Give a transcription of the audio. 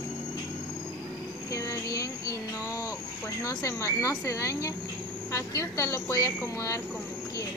Queda bien y no se daña. Aquí usted lo puede acomodar como quiera.